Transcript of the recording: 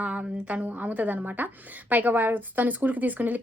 తను అమ్ముతుంది అనమాట. పైగా తను స్కూల్కి తీసుకుని వెళ్ళి.